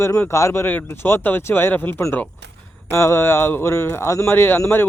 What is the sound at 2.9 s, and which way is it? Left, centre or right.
A man's voice, left.